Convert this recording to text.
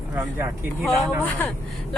เราอยากกินที่ร้านอาหาร